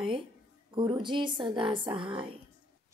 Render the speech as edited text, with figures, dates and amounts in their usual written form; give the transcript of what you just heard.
ગુરુજી સદા સહાય.